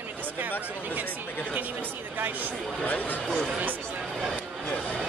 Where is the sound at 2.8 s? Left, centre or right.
Left.